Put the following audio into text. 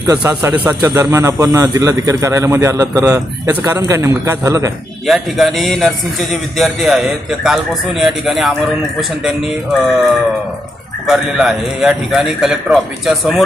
7, 7:30च्या दरम्यान आपण जिल्हाधिकारी कार्यालयामध्ये आलं, तर याचं कारण काय नेमकं, काय झालं काय? या ठिकाणी नर्सिंगचे जे विद्यार्थी आहेत ते कालपासून या ठिकाणी आमरण उपोषण त्यांनी पुकारलेलं आहे. या ठिकाणी कलेक्टर ऑफिसच्या समोर.